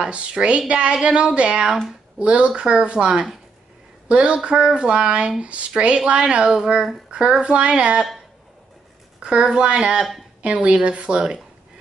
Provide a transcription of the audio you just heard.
A straight diagonal down, little curved line, little curved line, straight line over, curved line up, curved line up, and leave it floating.